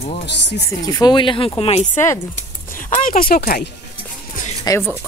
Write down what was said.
Isso aqui foi o William arrancou mais cedo. Ai, quase que eu caí. Aí eu vou.